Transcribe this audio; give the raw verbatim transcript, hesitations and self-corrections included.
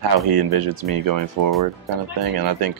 How he envisions me going forward, kind of thing. And I think